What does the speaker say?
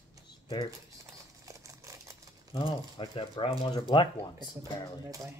Spare pieces. Oh, like that brown ones or black ones, apparently.